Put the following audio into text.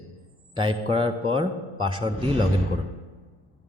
Type করার পর password দিয়ে লগ ইন করুন।